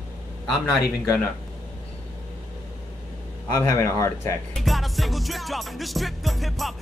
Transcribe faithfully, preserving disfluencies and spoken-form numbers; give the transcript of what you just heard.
I'm not even gonna. I'm having a heart attack. Got a single drip drop, the stripped of hip hop.